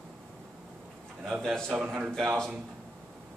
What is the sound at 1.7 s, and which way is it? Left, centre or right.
Speech, centre.